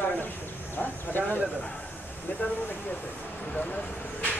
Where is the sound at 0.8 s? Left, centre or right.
Left.